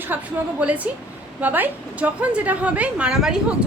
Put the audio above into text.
সবসময় বলেছি বাবাই, যখন যেটা হবে মারামারি হোক।